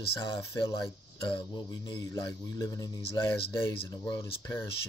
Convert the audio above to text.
Just how I feel like what we need. Like, we living in these last days and the world is perishing.